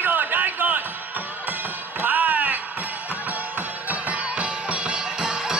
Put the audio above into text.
Good, very good. Bye.